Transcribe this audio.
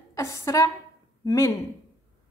أسرع من.